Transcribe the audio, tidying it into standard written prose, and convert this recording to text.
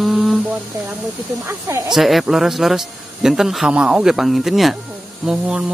Kebon teh lamun kitu mah CF. CF, leres leres. Janten hama oge panginten nya. Muhun.